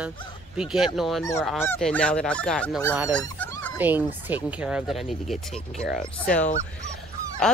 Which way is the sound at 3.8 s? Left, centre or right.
Centre.